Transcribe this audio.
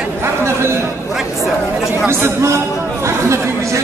حقنا في الاستثمار، حقنا في مجال.